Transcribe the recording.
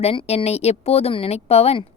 என்னை எப்போதும் நினைப்பவன்.